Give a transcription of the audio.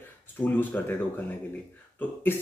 Stool use करते थे उखलने के लिए। तो इस